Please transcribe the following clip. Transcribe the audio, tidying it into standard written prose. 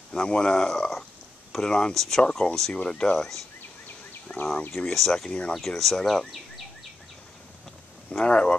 And I'm going to put it on some charcoal and see what it does. Give me a second here and I'll get it set up. Alright, well,